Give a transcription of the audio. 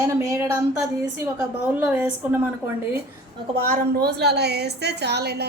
మీగడంతా తీసి ఒక బౌల్లో వేసుకున్నాం అనుకోండి, ఒక వారం రోజులు అలా వేస్తే చాలా ఇలా.